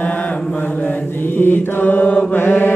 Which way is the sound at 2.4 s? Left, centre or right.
Left.